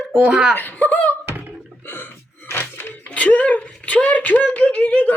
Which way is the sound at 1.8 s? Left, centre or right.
Left.